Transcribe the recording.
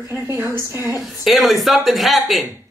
We're gonna be host parents. Emily, something happened.